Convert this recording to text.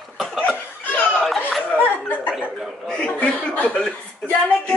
Ya me